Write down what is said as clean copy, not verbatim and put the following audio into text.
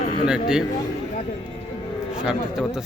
এখানে একটি শার্ট দেখতে পাচ্ছেন।